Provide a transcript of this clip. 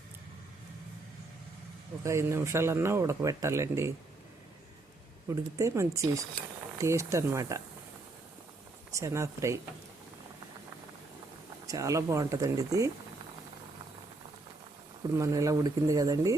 ఒక 5 నిమిషాలన్నా ఉడకబెట్టాలండి. ఉడికితే మంచి టేస్ట్ అనమాట. చనా ఫ్రై చాలా బాగుంటుందండి ఇది. ఇప్పుడు మనం ఇలా ఉడికింది కదండి.